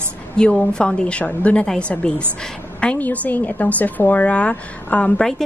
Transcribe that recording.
Yung foundation. Doon na tayo sa base. I'm using itong Sephora Brighten.